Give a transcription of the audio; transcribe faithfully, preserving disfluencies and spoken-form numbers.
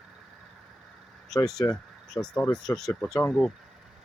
Przejście przez tory, strzeż się pociągu.